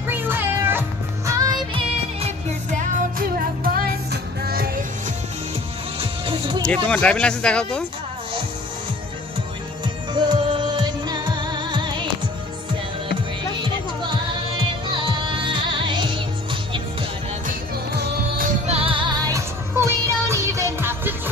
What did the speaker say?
Everywhere. I'm in if you're down to have fun tonight. 'Cause we যে তোমার driving licence দেখাও তো। Good night. Celebrate at twilight. It's gonna be alright. We don't even have to.